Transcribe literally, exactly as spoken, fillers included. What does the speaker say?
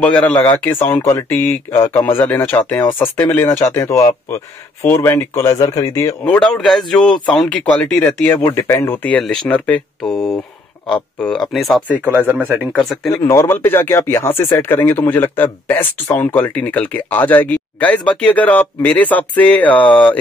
वगैरह लगा के साउंड क्वालिटी का मजा लेना चाहते हैं और सस्ते में लेना चाहते हैं तो आप four band equaliser खरीदिए। No doubt guys, जो साउंड की क्वालिटी रहती है वो डिपेंड होती है लिसनर पे, तो आप अपने हिसाब से इक्वलाइजर में सेटिंग कर सकते हैं। लेकिन नॉर्मल पे जाके आप यहां से सेट करेंगे तो मुझे लगता है best sound quality निकल के आ जाएगी। गाइज बाकी अगर आप मेरे हिसाब से।